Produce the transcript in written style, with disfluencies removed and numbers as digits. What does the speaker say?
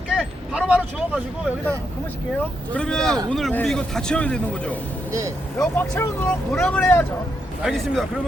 바로바로 주워가지고 여기다가 담으실게요. 그러면 오늘 우리 이거 다 채워야 되는 거죠? 네. 이거 꽉 채우도록 노력을 해야죠. 알겠습니다. 그러면.